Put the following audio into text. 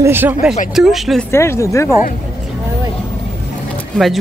Les jambes, elles touchent le siège de devant. Bah du